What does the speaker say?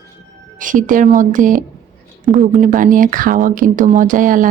শীতের মধ্যে ঘুগনি বানিয়ে খাওয়া কিন্তু মজাই আলাদা।